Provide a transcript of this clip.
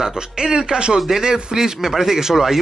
Datos. En el caso de Netflix me parece que solo hay